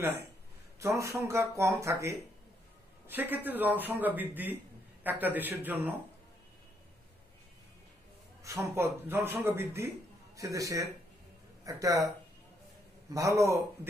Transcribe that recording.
তুলনায় জনসংখ্যা কম থাকে, সেক্ষেত্রে জনসংখ্যা বৃদ্ধি একটা দেশের জন্য সম্পদ, জনসংখ্যা বৃদ্ধি সে দেশের একটা ভালো।